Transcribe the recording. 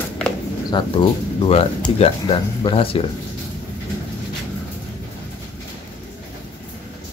1, 2, 3, dan berhasil.